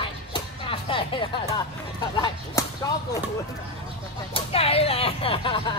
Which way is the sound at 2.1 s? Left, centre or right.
Centre.